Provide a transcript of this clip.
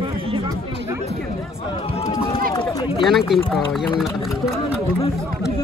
Yan ang team ko, yung naka-blue.